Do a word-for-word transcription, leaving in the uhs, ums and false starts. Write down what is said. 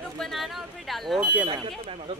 लोग बनाना और फिर डालना। Okay ma'am.